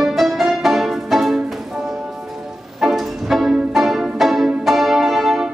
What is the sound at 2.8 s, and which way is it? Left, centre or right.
Music, centre.